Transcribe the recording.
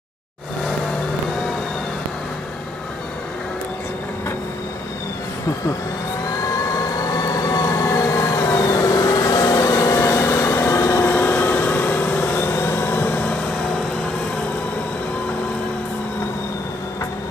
(no speech)